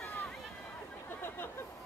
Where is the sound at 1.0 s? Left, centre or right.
Left.